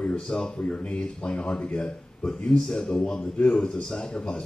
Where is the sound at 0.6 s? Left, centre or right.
Left.